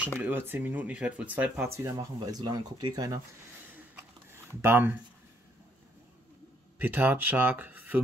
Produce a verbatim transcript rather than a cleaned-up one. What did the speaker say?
Schon wieder über zehn Minuten. Ich werde wohl zwei Parts wieder machen, weil so lange guckt eh keiner. Bam. Petard Shark fünf.